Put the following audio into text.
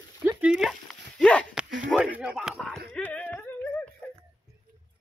এ কি রে? এ ওরে বাবা রে।